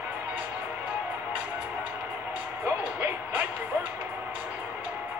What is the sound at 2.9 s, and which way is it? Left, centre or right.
Music, right.